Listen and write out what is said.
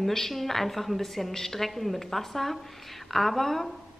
Mischen, einfach ein bisschen strecken mit Wasser. Aber